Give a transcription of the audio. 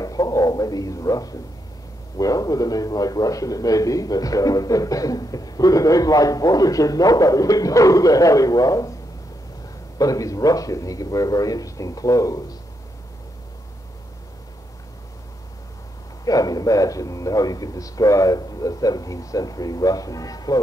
Paul, maybe he's Russian. Well, with a name like Russian, it may be, but with a name like Vortiger, nobody would know who the hell he was. But if he's Russian, he could wear very interesting clothes. Yeah, I mean, imagine how you could describe a 17th century Russian's clothes.